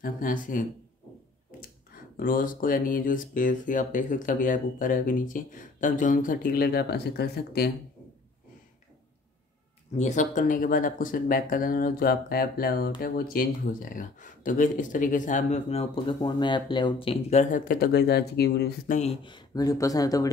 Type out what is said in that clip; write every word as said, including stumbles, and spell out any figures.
आप यहाँ से रोज़ को यानी ये जो स्पेस है आप देख सकते हैं अभी ऐप ऊपर है अभी नीचे, तो आप जो सा ठीक लगे आप ऐसे कर सकते हैं। ये सब करने के बाद आपको सिर्फ बैक कर देना और जो आपका ऐप लेआउट है वो चेंज हो जाएगा। तो गाइस इस तरीके से आप भी अपना ओप्पो के फ़ोन में app layout change कर सकते हैं। तो गाइस आज की वीडियो इतना ही। वीडियो पसंद है तो वीडियो।